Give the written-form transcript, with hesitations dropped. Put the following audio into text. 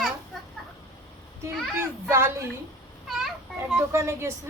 3 piece জালি এক দোকানে গেছিলাম।